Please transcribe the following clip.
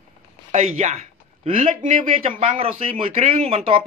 អីយ៉ាលិចនាវាចម្បាំងរុស្ស៊ីមួយគ្រឿងបន្ទាប់។